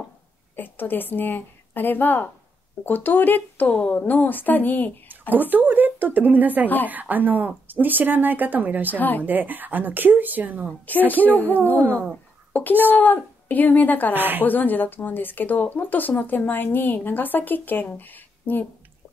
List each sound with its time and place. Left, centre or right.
0.6 s a woman's voice: left
5.5 s a woman's voice: right
8.9 s a woman's voice: left
9.2 s speech: right
11.2 s a woman's voice: left
11.8 s speech: right
12.8 s a woman's voice: left
14.1 s speech: right
14.4 s speech: left